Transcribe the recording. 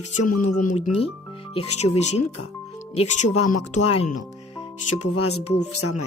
В цьому новому дні, якщо ви жінка, якщо вам актуально, щоб у вас був саме